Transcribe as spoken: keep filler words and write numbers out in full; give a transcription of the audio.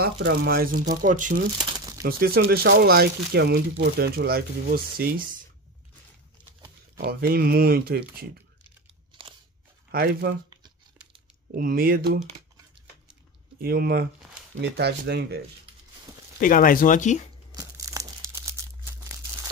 Para mais um pacotinho. Não esqueçam de deixar o like, que é muito importante o like de vocês. Ó, vem muito repetido. Raiva, o medo e uma metade da inveja. Vou pegar mais um aqui.